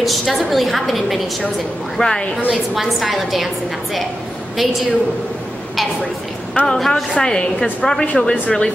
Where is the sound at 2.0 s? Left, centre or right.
Centre.